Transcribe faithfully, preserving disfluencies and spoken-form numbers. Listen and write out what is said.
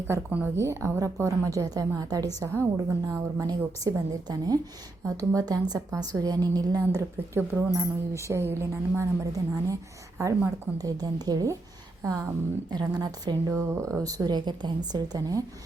ಕರ್ಕೊಂಡೋಗಿ ಅವರಪ್ಪ ಅವರಮ್ಮ ಜೊತೆ ಮಾತಾಡಿ ಸಹ ಹುಡುಗನ್ನ ಅವ್ರ ಮನೆಗೆ ಒಪ್ಪಿಸಿ ಬಂದಿರ್ತಾನೆ. ತುಂಬ thanks ಅಪ್ಪ ಸೂರ್ಯ, ನೀನಿಲ್ಲ ಅಂದರೆ ಪ್ರತಿಯೊಬ್ಬರು ನಾನು ಈ ವಿಷಯ ಹೇಳಿ ನನ್ನ ಮಾನ ಮರ್ಯಾದೆ ನಾನೇ ಹಾಳು ಮಾಡ್ಕೊತ ಇದ್ದೆ ಅಂಥೇಳಿ ರಂಗನಾಥ್ ಫ್ರೆಂಡು ಸೂರ್ಯಗೆ thanks ಹೇಳ್ತಾನೆ.